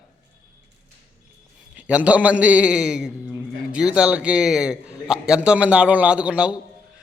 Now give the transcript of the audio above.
ఎంతోమంది జీవితాలకి, ఎంతోమంది ఆడవాళ్ళని ఆదుకున్నావు.